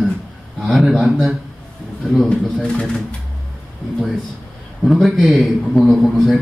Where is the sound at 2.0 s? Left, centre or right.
Centre.